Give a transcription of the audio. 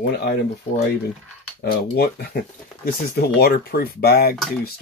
One item before I even, this is the waterproof bag to